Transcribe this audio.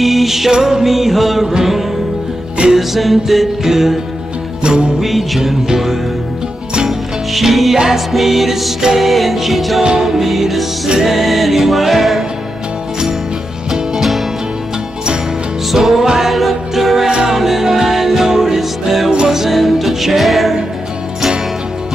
She showed me her room, isn't it good? Norwegian wood. She asked me to stay and she told me to sit anywhere. So I looked around and I noticed there wasn't a chair.